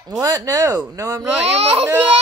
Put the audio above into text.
What? No. No, I'm not your mom. No.